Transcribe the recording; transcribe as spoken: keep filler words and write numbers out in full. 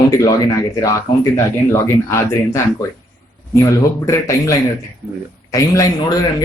ಅಕೌಂಟಿಗೆ ಲಾಗಿನ್ ಆಗಿರ್ತೀರ, ಆ ಅಕೌಂಟಿಂದ ಅಗೇನ್ ಲಾಗಿನ್ ಆದ್ರಿ ಅಂತ ಅನ್ಕೊಳ್ಳಿ. ನೀವು ಅಲ್ಲಿ ಹೋಗ್ಬಿಟ್ರೆ ಟೈಮ್ ಲೈನ್ ಇರುತ್ತೆ. ಟೈಮ್ ಲೈನ್ ನೋಡಿದ್ರೆ ನಮಗೆ.